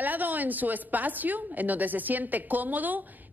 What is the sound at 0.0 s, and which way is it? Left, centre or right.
A woman's voice, right.